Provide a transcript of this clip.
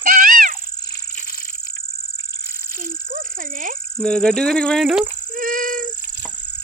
ఇంకోసలే. నేను గడ్డి దేనికి పోయిండు?